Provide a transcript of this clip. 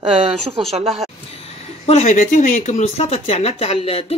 نشوفوا ان شاء الله. Voilà حبيباتي، هنايا نكملوا السلطة تاعنا تاع.